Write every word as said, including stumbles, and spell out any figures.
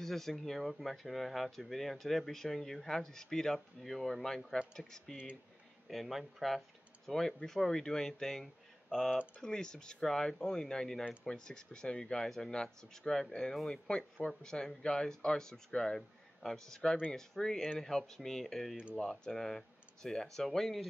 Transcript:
This is Singh here, welcome back to another how-to video, and today I'll be showing you how to speed up your Minecraft tick speed in Minecraft. So before we do anything, uh, please subscribe. Only ninety-nine point six percent of you guys are not subscribed, and only zero point four percent of you guys are subscribed. Um, subscribing is free and it helps me a lot. And uh, so yeah, so what you need to